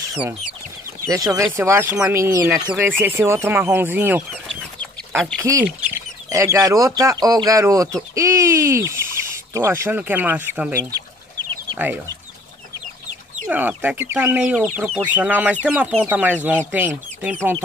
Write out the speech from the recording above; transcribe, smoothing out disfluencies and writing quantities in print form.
Deixa eu ver se eu acho uma menina. Deixa eu ver se esse outro marronzinho aqui é garota ou garoto. Ixi, tô achando que é macho também. Aí, ó. Não, até que tá meio proporcional, mas tem uma ponta mais longa, tem? Tem ponta.